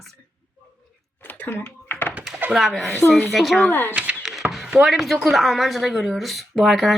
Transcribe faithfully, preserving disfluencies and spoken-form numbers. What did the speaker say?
Tamam. Bravo yani senin zekan. Ver. Bu arada biz okulda Almanca'da görüyoruz. Bu arkadaş.